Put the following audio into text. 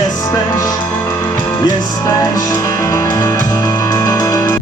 Jesteś, jesteś.